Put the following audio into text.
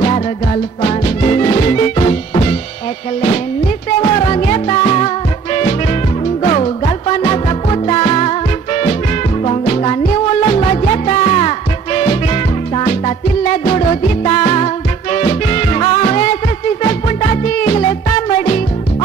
गल्फान एकले निसे वरंग येता गो गल्फानाचा पुता कोंकणी उलोवंक लजेता सांगता तिल्ले दुडू दिता. हांव SSC fail पूण ताची इंग्लीश तांबडी.